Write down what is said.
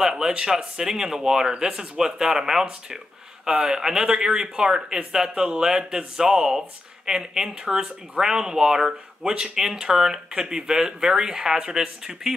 That lead shot sitting in the water, this is what that amounts to. Another eerie part is that the lead dissolves and enters groundwater, which in turn could be very hazardous to people.